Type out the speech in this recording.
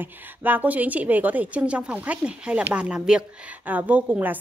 Và cô chú anh chị về có thể trưng trong phòng khách này hay là bàn làm việc, vô cùng là.